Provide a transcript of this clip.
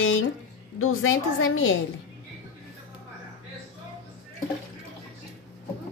Em 200 ml.